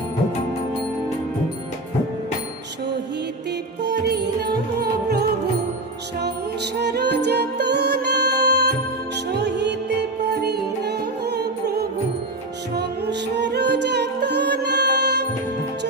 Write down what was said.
সহিতে পারি না প্রভু সংসার যাতনা, সহিতে পারি না প্রভু সংসার যাতনা।